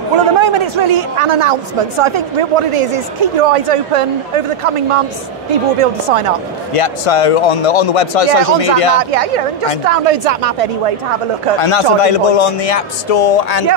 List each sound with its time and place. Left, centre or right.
0.2 s a man's voice: right
6.7 s a man's voice: left
9.1 s speech: right
11.5 s a man's voice: left